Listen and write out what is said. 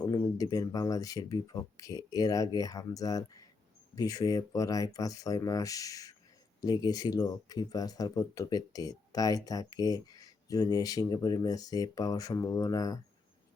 অনুমতি দেবেন বাংলাদেশের বিপক্ষে। এর আগে হামজার বিষয়ে প্রায় ৫-৬ মাস লেগেছিল ফিফার ছাড়পত্র পেতে। তাই তাকে জুনে সিঙ্গাপুরের ম্যাচে পাওয়ার সম্ভাবনা।